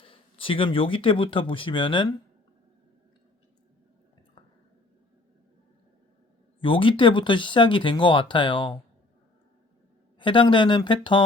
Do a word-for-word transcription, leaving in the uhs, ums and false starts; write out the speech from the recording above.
지금 여기 때부터 보시면은 여기 때부터 시작이 된 것 같아요. 해당되는 패턴.